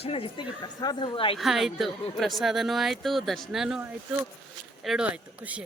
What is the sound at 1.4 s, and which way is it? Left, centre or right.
A woman's voice, centre.